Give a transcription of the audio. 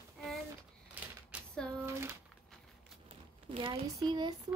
And so, yeah, you see this one?